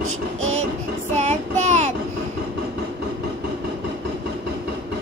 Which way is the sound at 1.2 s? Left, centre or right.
Right.